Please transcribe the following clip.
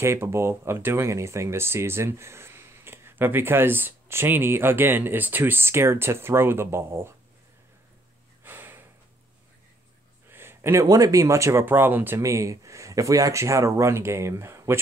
Capable of doing anything this season, but because Chaney, again, is too scared to throw the ball. And it wouldn't be much of a problem to me if we actually had a run game, which